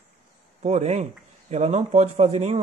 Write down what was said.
Porém, ela não pode fazer nenhum